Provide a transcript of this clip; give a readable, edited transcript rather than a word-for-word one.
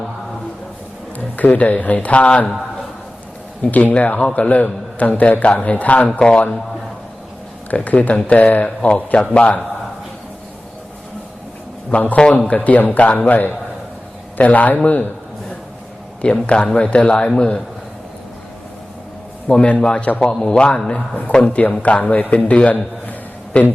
คือได้ให้ทาน จริงๆ แล้วเฮาก็เริ่มตั้งแต่การให้ทานก่อน ก็คือตั้งแต่ออกจากบ้าน บางคนก็เตรียมการไว้แต่หลายมื้อ เตรียมการไว้แต่หลายมื้อ บ่แม่นว่าเฉพาะมื้อวานเด้ บางคนเตรียมการไว้เป็นเดือน เป็น